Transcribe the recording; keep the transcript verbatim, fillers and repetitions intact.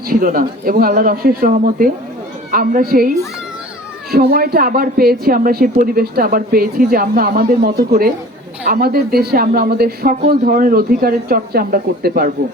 ছিল না এবং আল্লাহর অশেষ রহমতে আমরা সেই সময়টা আবার পেয়েছি, আমরা সেই পরিবেশটা আবার পেয়েছি যে আমরা আমাদের মতো করে আমাদের দেশে আমরা আমাদের সকল ধরনের অধিকারের চর্চা আমরা করতে পারবো।